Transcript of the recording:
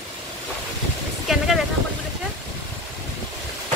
কেনেকৈ লেতেৰা কৰিবলৈছে।